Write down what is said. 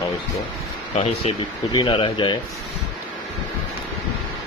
हूँ इसको, कहीं से भी खुली ना रह जाए।